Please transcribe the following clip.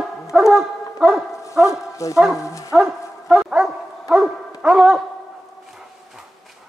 Stay tuned.